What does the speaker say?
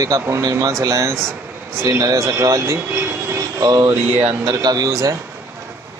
का पुनर्निर्माण से लायंस श्री नरेश अग्रवाल जी। और ये अंदर का व्यूज़ है।